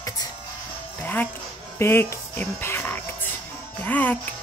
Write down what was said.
Back, big impact. Back.